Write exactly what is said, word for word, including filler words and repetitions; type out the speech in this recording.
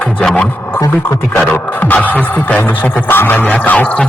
যেমন খুবই ক্ষতিকারক, আর স্বস্তি টাইমের সাথে পাঙ্গা নেওয়াটাও খুব।